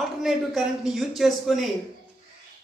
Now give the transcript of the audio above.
Alternative కరెంట్ని use చేసుకొని.